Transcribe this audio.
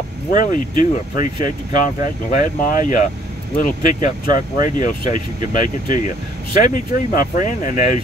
Really do appreciate the contact. Glad my little pickup truck radio station can make it to you. 73, my friend, and as